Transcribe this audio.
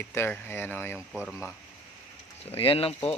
Ayan o, yung forma. So, yan lang po.